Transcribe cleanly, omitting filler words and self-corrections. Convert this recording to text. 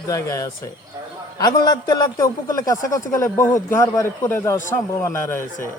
জায়গায় আছে। আগুন লাগতে লাগতে উপকূলের কাছাকাছি গেলে বহুত ঘর বাড়ি পুড়ে যাওয়ার সম্ভাবনা রয়েছে।